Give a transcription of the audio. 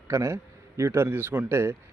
పక్కనే యూటర్న్ తీసుకుంటే.